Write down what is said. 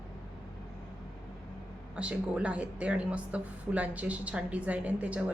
असे गोल आहेत ते आणि मस्त फुलांची अशी छान डिझाईन आहे आणि त्याच्यावर.